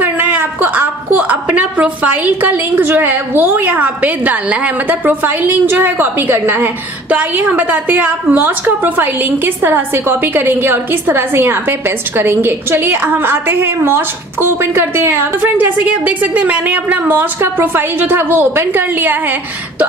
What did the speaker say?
करना है आपको अपना प्रोफाइल का लिंक जो है वो यहाँ पे डालना है, मतलब प्रोफाइल लिंक जो है कॉपी करना है। तो आइए हम बताते हैं आप मौज का प्रोफाइल लिंक किस तरह से कॉपी करेंगे और किस तरह से यहाँ पे पेस्ट करेंगे। चलिए हम आते हैं मौज को ओपन करते हैं। तो फ्रेंड जैसे कि आप देख सकते हैं मैंने अपना मौज का प्रोफाइल जो था वो ओपन कर लिया है। तो